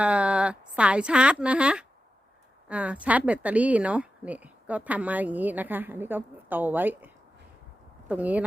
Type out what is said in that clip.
สายชาร์จนะคะ ชาร์จแบตเตอรี่เนาะนี่ก็ทำมาอย่างนี้นะคะ อันนี้ก็ต่อไว้ ตรงนี้นะ